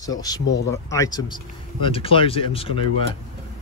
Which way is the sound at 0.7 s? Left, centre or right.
Centre.